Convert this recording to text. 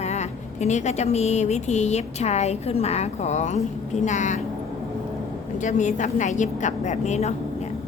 ทีนี้ก็จะมีวิธีเย็บชายขึ้นมาของพี่นา มันจะมีซับในเย็บกลับแบบนี้เนาะเนี่ย